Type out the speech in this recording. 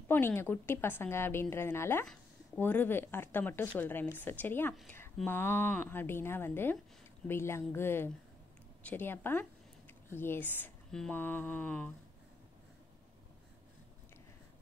இப்போ நீங்கள் குட்டி பசங்க அப்படின்றதுனால ஒரு அர்த்தம் மட்டும் சொல்கிறேன் மிஸ், சரியா? மா அப்படின்னா வந்து விலங்கு, சரியாப்பா? எஸ், மா.